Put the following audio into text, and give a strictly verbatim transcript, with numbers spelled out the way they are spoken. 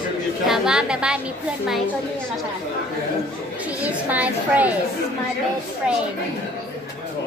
ถามว่าแม่บ้านมีเพื่อนไหมก็นี่แหละค่ะ She is my friend, my best friend.